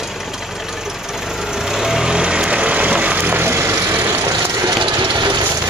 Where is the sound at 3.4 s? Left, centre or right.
Right.